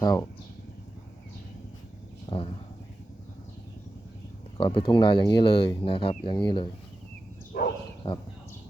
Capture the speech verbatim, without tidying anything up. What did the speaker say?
เข้า อ่า ก่อนไปทุ่งนาอย่างนี้เลยนะครับ อย่างนี้เลย ครับ